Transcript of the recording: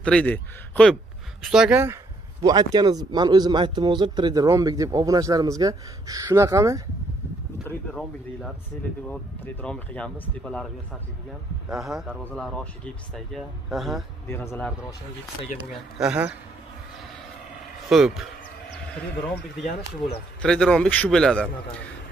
3D. Xo'p, usta aka, bu aytganingiz, men o'zim aytdim hozir 3D rombik deb obunachilarimizga, shunaqami? Bu 3D rombik deyiladi. Seli 3D rombik qilganmiz. Tepalari Versace bo'lgan. Darvozalari oshi gipsdagi. Derazalari oshi gipsdagi bo'lgan. Xo'p. 3D rombik degani shu bo'ladi. 3D rombik shu bo'ladi. Shunaqa.